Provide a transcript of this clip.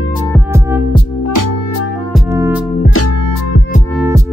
(no speech)